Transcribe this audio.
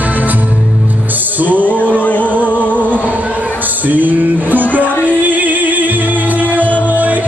Solo sin tu cariño voy.